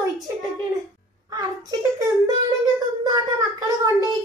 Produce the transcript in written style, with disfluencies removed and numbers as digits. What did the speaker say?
ഒഴിച്ചിട്ടിക്കണ്. പറിച്ചിട്ട് തിന്നാണെങ്കിൽ തിന്നോട്ടെ, മക്കള് കൊണ്ടേ.